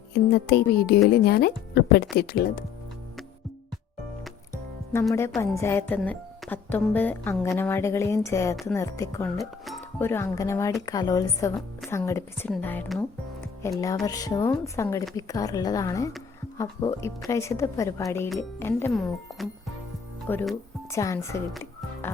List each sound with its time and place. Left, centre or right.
0.4 s speech: left
5.4 s speech: centre
9.4 s speech: centre
10.1 s speech: centre
21.5 s music: centre